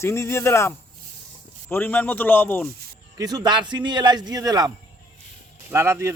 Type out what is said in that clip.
চিনি দিয়ে দিলাম, পরিমাণ মতো লবণ, কিছু দারচিনি এলাচ দিয়ে দিলাম, লাড়া দিয়ে।